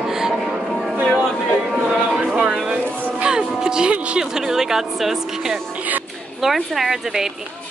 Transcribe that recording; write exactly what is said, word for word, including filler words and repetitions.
Could you, you literally got so scared. Lawrence and I are debating.